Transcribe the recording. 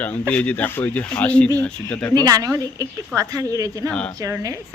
এই যে দেখো, এই যে হাসিটা দেখো, হিন্দি গানের মধ্যে একটু কথা রয়েছে না উচ্চারণের।